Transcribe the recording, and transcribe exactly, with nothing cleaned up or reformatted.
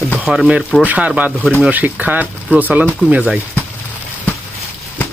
ধর্মের প্রসার বা ধর্মীয় শিক্ষার প্রচলন কমে যায়।